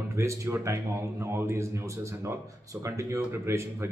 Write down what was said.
Don't waste your time on all these newses and all. So continue your preparation for.